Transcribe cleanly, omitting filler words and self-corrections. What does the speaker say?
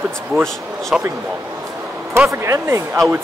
Shepherd's Bush shopping mall. Perfect ending, I would